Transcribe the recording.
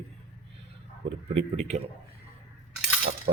ஒரு பிடி பிடிக்கணும். அப்போ.